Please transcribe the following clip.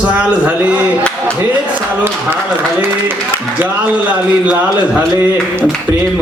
साल झाले, हेच सालो झाल झाले, गाल लाली लाल झाले, प्रेम.